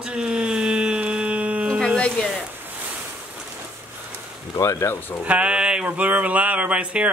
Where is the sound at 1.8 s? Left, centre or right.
Centre.